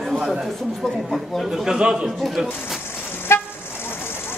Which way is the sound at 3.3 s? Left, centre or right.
Left.